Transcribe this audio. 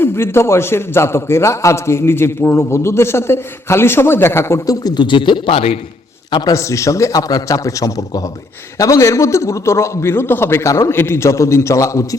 বৃদ্ধ বয়সের জাতকেরা আজকে নিজের পুরনো বন্ধুদের সাথে খালি সময় দেখা করতেও কিন্তু যেতে পারেনি। আপনার স্ত্রীর সঙ্গে আপনার চাপের সম্পর্ক হবে এবং এর মধ্যে গুরুতর বিরোধ হবে, কারণ এটি যতদিন চলা উচিত।